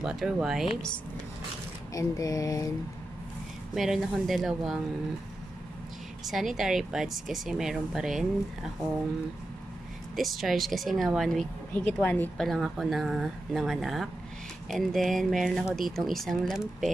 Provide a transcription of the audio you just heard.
Water wipes. And then, meron akong dalawang sanitary pads kasi meron pa rin akong discharge kasi nga 1 week, higit 1 week pa lang ako na nanganak. And then, meron ako ditong isang lampe.